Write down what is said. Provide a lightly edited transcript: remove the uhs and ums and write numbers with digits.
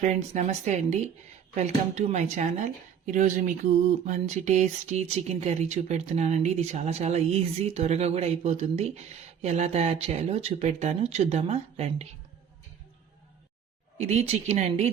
Friends నమస్తే అండి, welcome to my channel. ఈరోజు మీకు మంచి tasty chicken curry చూపెడుతున్నానండి. ఇది చాలా చాలా ఈజీ, త్వరగా కూడా అయిపోతుంది. ఎలా తయారు చేయాలో చూపెడతాను, చూద్దామా రండి. ఇది చికెన్ అండి.